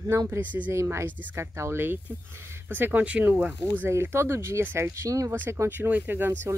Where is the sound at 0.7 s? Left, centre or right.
Right.